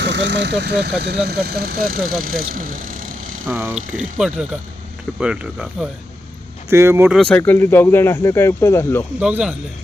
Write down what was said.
सकयल मागीर तो ट्रक खातीरल्यान काडटना त्या ट्रकाक डॅश मारलो. आं, ओके. टिप्पर ट्रकाक. ट्रिपल ट्रकाक. हय. ते मोटरसायकल दोग जाण आसले काय एकटोच आसलो? दोग जाण आसले.